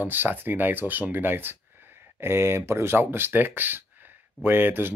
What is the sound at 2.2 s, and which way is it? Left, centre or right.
Speech, right.